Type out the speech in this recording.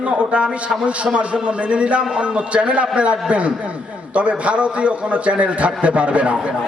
ওটা আমি সাময়িক সময়ের জন্য মেনে নিলাম, অন্য চ্যানেল আপনি রাখবেন, তবে ভারতীয় কোনো চ্যানেল থাকতে পারবে না।